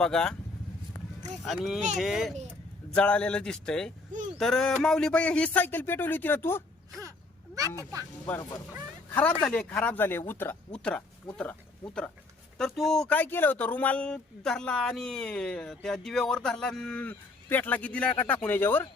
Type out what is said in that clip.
बघा, आणि हे जळालेलं दिसतंय. तर माऊलीबाई, ही सायकल पेटवली होती ना तू? बरं बरं, खराब झाली, खराब झाली. उतरा उतरा उतरा उतरा. तर तू काय केलं होतं? रुमाल धरला आणि त्या दिव्यावर धरला आणि पेटला की दिला का टाकून याच्यावर?